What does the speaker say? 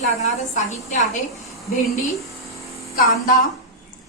लागणारं साहित्य आहे भेंडी, कांदा.